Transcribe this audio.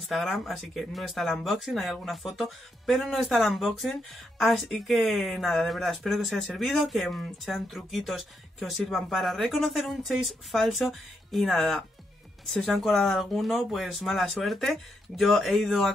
Instagram, así que no está el unboxing, hay alguna foto, pero no está el unboxing, así que nada, de verdad, espero que os haya servido, que sean truquitos que os sirvan para reconocer un chase falso y nada, si os han colado alguno, pues mala suerte. Yo he ido a